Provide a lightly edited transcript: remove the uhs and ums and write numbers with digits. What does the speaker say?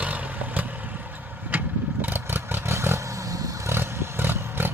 (no speech)